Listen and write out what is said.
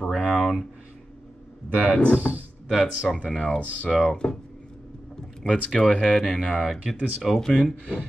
Brown, that's something else. So let's go ahead and get this open.